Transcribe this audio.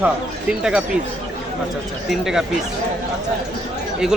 3 টাকা পিস। আচ্ছা আচ্ছা, 3 টাকা পিস। আচ্ছা, এগুলো।